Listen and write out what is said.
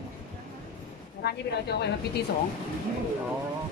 ร้านนี้เราจองไว้มาปีที่สอง อ๋อ